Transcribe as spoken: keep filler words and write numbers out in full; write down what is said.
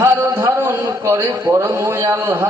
ধারণ করে পরম আল্লাহ।